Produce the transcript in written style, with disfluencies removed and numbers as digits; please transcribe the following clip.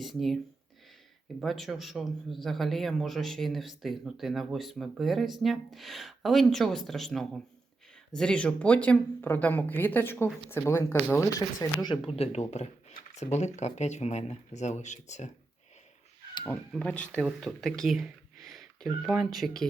І бачу, що взагалі я можу ще й не встигнути на 8 березня. Але нічого страшного. Зріжу потім, продамо квіточку, цибулинка залишиться і дуже буде добре. Цибулинка опять в мене залишиться. О, бачите, от тут такі тюльпанчики.